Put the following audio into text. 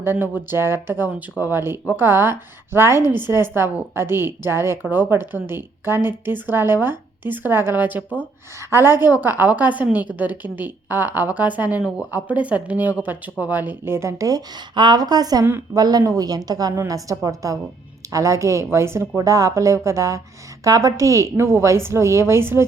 నువ్వు జాగ్రత్తగా ఉంచుకోవాలి. ఒక రాయిని విసిరేస్తావు, అది జారి ఎక్కడో పడుతుంది. కానీ తీసుకురాలేవా? తీసుకురాగలవా చెప్పు? అలాగే ఒక అవకాశం నీకు దొరికింది. ఆ అవకాశాన్ని నువ్వు అప్పుడే సద్వినియోగపరచుకోవాలి. లేదంటే ఆ అవకాశం వల్ల నువ్వు ఎంతగానో నష్టపడతావు. అలాగే వయసును కూడా ఆపలేవు కదా. కాబట్టి నువ్వు వయసులో ఏ వయసులో